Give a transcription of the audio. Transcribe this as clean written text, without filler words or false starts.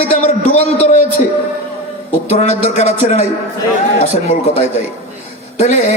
আমরা ডুবন্ত রয়েছে, উত্তরণের দরকার আছে না নাই? আসেন মূল কথায় যাই। তাহলে।